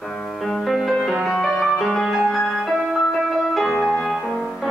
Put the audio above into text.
(no speech)